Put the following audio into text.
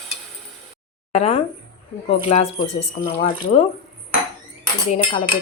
ఇంకో glass పోసేసుకుందాం water. దీన్ని.